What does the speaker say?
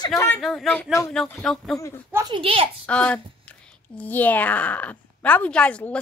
No, no, no, no, no, no, no. Watch me dance. Yeah. I hope you guys listen.